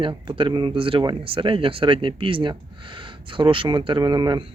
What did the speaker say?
По терміну дозрівання середня, середня пізня, з хорошими термінами.